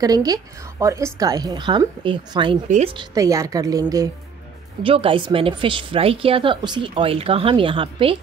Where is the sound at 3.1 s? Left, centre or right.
Centre.